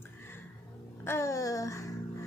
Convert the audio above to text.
เออ